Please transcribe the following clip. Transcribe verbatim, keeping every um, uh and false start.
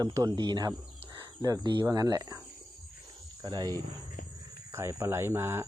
ริ่มต้นดีนะครับ เลิกดีว่างั้นแหละ ก็ได้ ไข่ปลาไหลมา